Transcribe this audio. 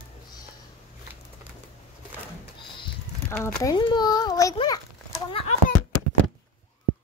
Open mo. Wait mo na. Ako na open.